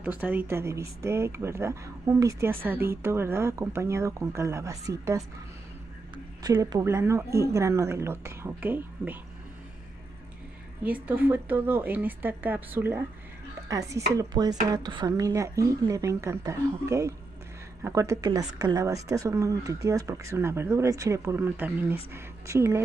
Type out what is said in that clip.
Tostadita de bistec, ¿verdad? Un bistec asadito, ¿verdad? Acompañado con calabacitas, chile poblano y grano de elote, ¿ok? Ve. Y esto fue todo en esta cápsula. Así se lo puedes dar a tu familia y le va a encantar, ¿ok? Acuérdate que las calabacitas son muy nutritivas porque es una verdura. El chile poblano también es chile.